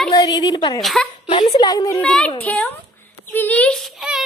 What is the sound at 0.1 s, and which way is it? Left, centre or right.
Speech, left.